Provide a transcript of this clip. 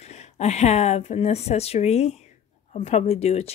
I have an accessory. I'll probably do a